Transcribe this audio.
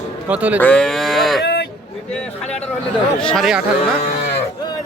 কত হলে? 18.5 না?